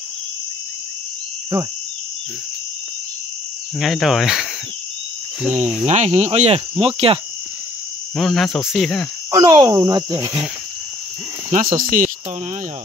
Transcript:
Rồi. Ngay rồi. Nè, ngay hả? Ôi giời, mua kia. Mua ná sầu xi ha. Oh no, nó trẻ. Ná sầu xi to nó rồi.